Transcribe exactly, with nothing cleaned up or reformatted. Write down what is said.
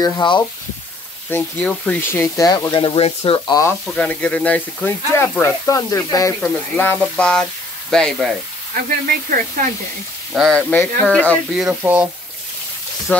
Your help. Thank you. Appreciate that. We're going to rinse her off. We're going to get her nice and clean. Deborah Thunder Bay from Islamabad, baby. I'm going to make her a sundae. All right, make her a beautiful